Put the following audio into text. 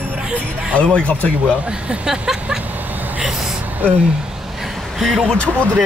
아, 음악이 갑자기 뭐야? 브이로그 초보들의.